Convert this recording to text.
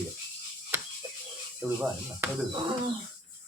எப்படி வா, என்ன எப்படி இருக்கு?